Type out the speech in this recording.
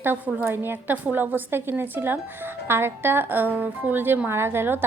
একটা ফুল হয়নি, একটা ফুল অবস্থায় কিনেছিলাম, আর একটা ফুল যে মারা গেল।